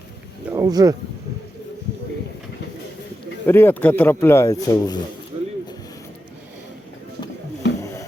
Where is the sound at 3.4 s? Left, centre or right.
Centre.